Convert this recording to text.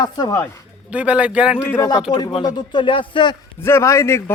আসছে ভাই। দুই বেলায় গ্যারান্টি দেবো কতটুকু বলেন? দুধ চলে আসছে যে ভাই নিক।